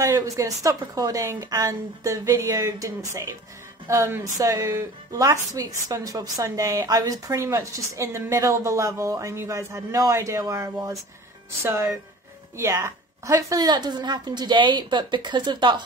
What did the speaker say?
It was going to stop recording and the video didn't save. So last week's SpongeBob Sunday, I was pretty much just in the middle of a level and you guys had no idea where I was. So yeah, hopefully that doesn't happen today, but because of that